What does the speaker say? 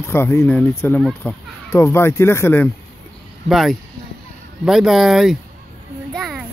אותך, הנה אני אצלם אותך. טוב, ביי, תלך אליהם. ביי. ביי ביי. די.